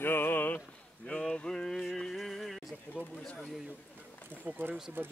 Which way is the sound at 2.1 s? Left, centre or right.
Centre.